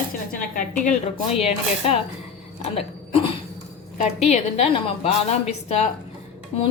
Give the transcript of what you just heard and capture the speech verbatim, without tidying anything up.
சின்ன சின்ன கட்டிகள் இருக்கும். ஏன்னு கேட்டால் அந்த கட்டி எதுண்டா நம்ம பாதாம் பிஸ்தா.